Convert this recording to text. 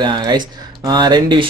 Guys. ரெண்டு விஷயம்.